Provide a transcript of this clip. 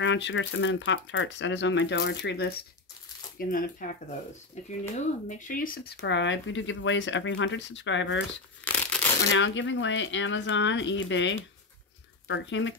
Brown sugar cinnamon Pop-Tarts. That is on my Dollar Tree list. Get another pack of those. If you're new, make sure you subscribe. We do giveaways every 100 subscribers. We're now giving away Amazon, eBay, Burger King,